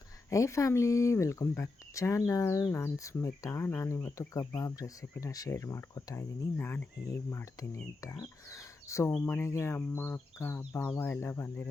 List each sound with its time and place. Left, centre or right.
0.3 s speech: left
2.6 s speech: left
3.0 s speech: left
4.4 s speech: left
6.6 s speech: left